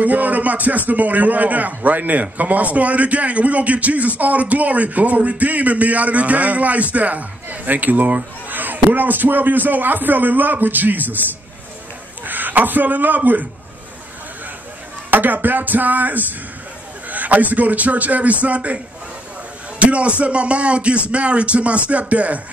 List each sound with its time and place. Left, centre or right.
0.0 s speech: right
12.3 s speech: right
15.0 s speech: right
19.8 s speech: right